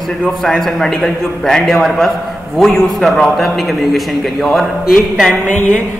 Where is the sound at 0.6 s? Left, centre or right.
Centre.